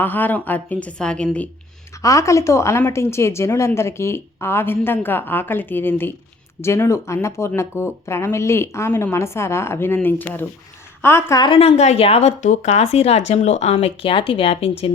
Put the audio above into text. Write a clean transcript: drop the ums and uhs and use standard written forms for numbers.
ఆహారం అర్పించసాగింది. ఆకలితో అలమటించే జనులందరికీ ఆ విధంగా ఆకలి తీరింది. జనులు అన్నపూర్ణకు ప్రణమిల్లి ఆమెను మనసారా అభినందించారు. ఆ కారణంగా యావత్తు కాశీరాజ్యంలో ఆమె ఖ్యాతి వ్యాపించింది.